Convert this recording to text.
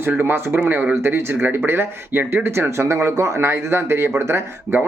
சொல்லிட்டு மா சுப்பிரமணியம் அவர்கள் தெரிவிச்சிருக்கிற அடிப்படையில் என் டியூட்டி சேனல் சொந்தங்களுக்கும் நான் இதுதான் தெரியப்படுத்துகிறேன்.